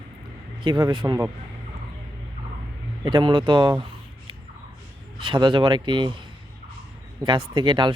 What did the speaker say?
কিভাবে সম্ভব? এটা মূলত সাদা জবার একটি গাছ থেকে ডাল।